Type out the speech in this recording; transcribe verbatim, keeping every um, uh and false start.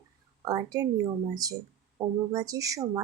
একটা নিয়ম আছে। অম্বুবাচীর সময়।